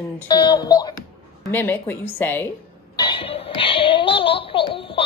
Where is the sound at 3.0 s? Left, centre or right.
Centre.